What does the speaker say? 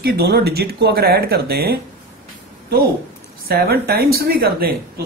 की दोनों डिजिट को अगर ऐड कर दें तो 7 टाइम्स भी कर दें तो।